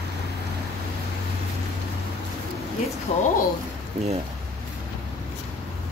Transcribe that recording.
It's cold. Yeah.